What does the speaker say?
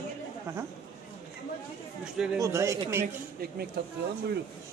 Hı. Müşterilerimize Bu da ekmek. Ekmek tattıralım. Buyurun.